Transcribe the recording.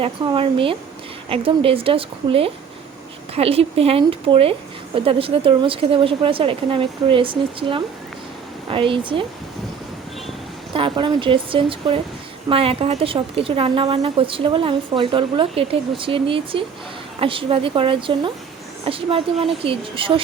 দেখো আমার মেয়ে একদম ড্রেস ড্রেস খুলে খালি প্যান্ট পরে ওই দাদুর সাথে তরমুজ খেতে বসে পড়েছে। আর এখানে আমি একটু রেস্ট নিচ্ছিলাম। আর এই যে তারপর আমি ড্রেস চেঞ্জ করে মা একা হাতে সব কিছু রান্না বান্না করছিলো বলে আমি ফল টলগুলো কেটে গুছিয়ে দিয়েছি আশীর্বাদই করার জন্য। আশীর্বাদী মানে কি?